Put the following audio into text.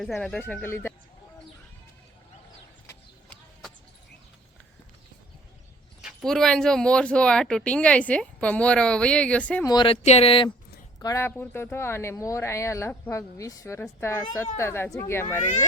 દર્શન કરી લીધા. પૂર્વાન જો મોર જો આટું ટીંગાય છે, પણ મોર હવે વયો ગયો છે. મોર અત્યારે કળા પૂરતો હતો અને મોર અહીંયા લગભગ 20 વર્ષથી સતત આ જગ્યામાં રહે છે.